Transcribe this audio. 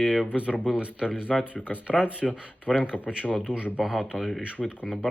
Ви зробили стерилізацію, кастрацію, тваринка почала дуже багато і швидко набирати.